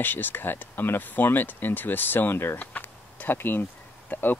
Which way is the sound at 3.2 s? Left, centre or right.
Left.